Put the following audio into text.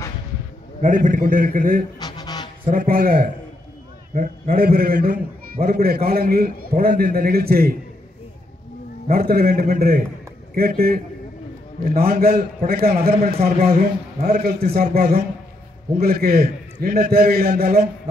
நடைபெற்றுக் கொண்டிருக்கிறது. சிறப்பாக நடைபெற வேண்டும். வரக்கூடிய காலங்களில் தொடர்ந்து இந்த நிகழ்ச்சியை நடத்த வேண்டும் என்று கேட்டு, நாங்கள் கொடைக்கானல் நகர்மன்ற சார்பாகவும் நகர்கழகத்தின் சார்பாகவும் உங்களுக்கு என்ன தேவைகள் இருந்தாலும்.